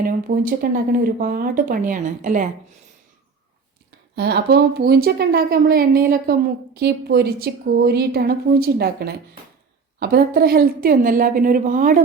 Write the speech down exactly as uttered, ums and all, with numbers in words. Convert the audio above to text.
പൂഞ്ചൊക്കെ ഉണ്ടാക്കണ ഒരുപാട് പണിയാണ് അല്ലേ? അപ്പോൾ പൂഞ്ചൊക്കെ ഉണ്ടാക്കാൻ നമ്മൾ എണ്ണയിലൊക്കെ മുക്കി പൊരിച്ച് കോരിയിട്ടാണ് പൂഞ്ചി ഉണ്ടാക്കണത്. അപ്പോൾ അതത്ര ഹെൽത്തി ഒന്നുമല്ല. പിന്നെ ഒരുപാട്.